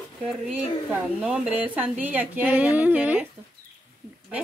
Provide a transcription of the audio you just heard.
Qué rica. No, hombre, sandía quiere, ya no quiere esto.